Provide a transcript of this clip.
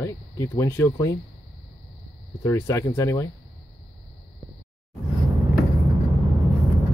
Right, keep the windshield clean for 30 seconds anyway.